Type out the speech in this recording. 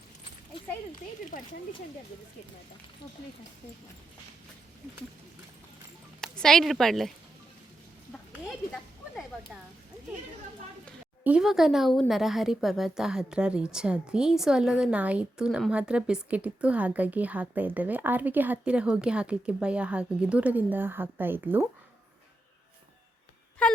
Side plate ಇಡ್ಪಾಡು, ಚಂಡಿ ಚಂಡಿ ಆಗ್ತದೆ biscuit ಮಾತ್ರ. Side ಇಡ್ಪಾಡ್ಲೆ. ಇವಾಗ ನಾವು ನರಹರಿ ಪರ್ವತ ಹತ್ರ ರೀಚ್ ಆದ್ವಿ. ಸೊ ಅಲ್ಲೊಂದು ನಾಯಿ ಇತ್ತು, ನಮ್ಮ ಹತ್ರ ಬಿಸ್ಕೆಟ್ ಇತ್ತು, ಹಾಗಾಗಿ ಹಾಕ್ತಾ ಇದ್ದೇವೆ. ಆರ್ವಿಗೆ ಹತ್ತಿರ ಹೋಗಿ ಹಾಕಲಿಕ್ಕೆ ಭಯ, ಹಾಗಾಗಿ ದೂರದಿಂದ ಹಾಕ್ತಾ ಇದ್ಲು.